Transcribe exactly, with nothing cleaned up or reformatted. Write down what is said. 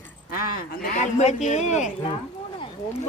ஆ, நாலு போச்சு.